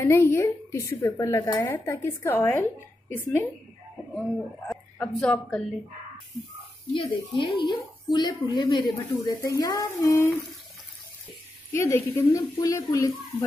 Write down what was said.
मैंने ये tissue paper लगाया है ताकि इसका ऑयल इसमें अब्जॉर्ब कर ले। ये देखिए, ये फूले फूले मेरे भटूरे तैयार हैं। ये देखिए कितने फूले फूले।